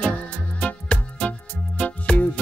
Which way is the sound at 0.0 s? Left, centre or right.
Left.